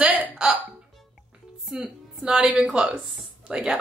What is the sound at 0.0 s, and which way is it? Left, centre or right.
Hiccup, right.